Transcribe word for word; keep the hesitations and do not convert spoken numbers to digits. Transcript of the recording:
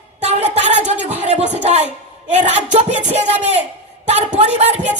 তাহলে তারা যদি ঘরে বসে যায়, এ রাজ্য পেছিয়ে যাবে, তার পরিবার পেছিয়ে।